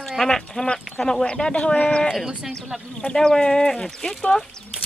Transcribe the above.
Sama we, dadah we. Dadah we. Itu.